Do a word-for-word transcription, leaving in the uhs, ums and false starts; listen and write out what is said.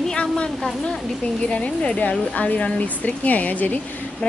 Ini aman karena di pinggirannya udah ada aliran listriknya ya. Jadi